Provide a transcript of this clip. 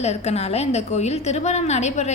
இருக்கனால இந்த கோயில் திருமணம் நடைபெற.